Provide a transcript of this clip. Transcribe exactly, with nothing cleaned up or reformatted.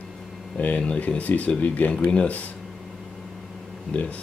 And you can see it's already gangrenous. There's.